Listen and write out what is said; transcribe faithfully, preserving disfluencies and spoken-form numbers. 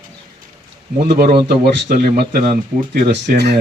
ಮುಂದೆ ಬರುವಂಥ ವರ್ಷದಲ್ಲಿ ಮತ್ತೆ ನಾನು ಪೂರ್ತಿ ರಸ್ತೆಯನ್ನು.